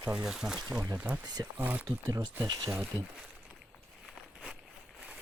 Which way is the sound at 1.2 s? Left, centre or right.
Right.